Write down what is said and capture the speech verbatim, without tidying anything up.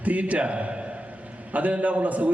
തീറ്റ, അതിനെല്ലാമുള്ള സൗകര്യം.